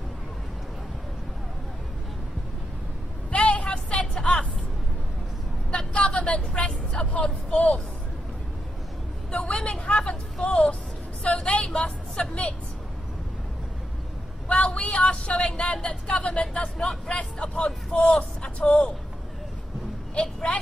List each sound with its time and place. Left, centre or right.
3.3 s vehicle: left
5.7 s vehicle: left
7.1 s speech: left
9.4 s vehicle: centre
9.7 s vehicle: left
10.4 s music: left
11.4 s vehicle: left
14.5 s a sound: left
15.5 s speech: left
18.6 s speech: left
20.2 s a woman's voice: centre